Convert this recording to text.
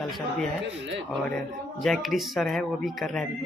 Sir भी है और जय क्रिश सर है, वो भी कर रहे हैं।